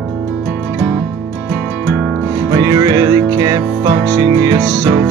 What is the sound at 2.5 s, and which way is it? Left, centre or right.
Music, right.